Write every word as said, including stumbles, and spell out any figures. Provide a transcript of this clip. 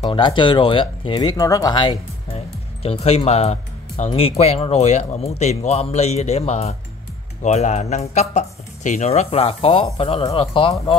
Còn đã chơi rồi á thì biết nó rất là hay. Đấy. Chừng khi mà à, nghi quen nó rồi á, mà muốn tìm con âm ly để mà gọi là nâng cấp á, thì nó rất là khó, phải nói là rất là khó. Đó.